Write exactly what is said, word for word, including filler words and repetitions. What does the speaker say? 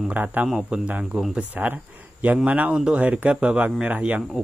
Rata maupun tanggung besar, yang mana untuk harga bawang merah yang